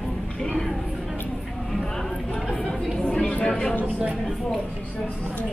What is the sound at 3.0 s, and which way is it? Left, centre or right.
Chatter, centre.